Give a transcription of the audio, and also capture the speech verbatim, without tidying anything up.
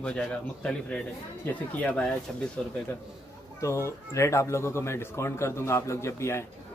हो जाएगा। मुख्तलिफ रेट है, जैसे कि अब आया है छब्बीस सौ रुपये का, तो रेट आप लोगों को मैं डिस्काउंट कर दूंगा आप लोग जब भी आएँ।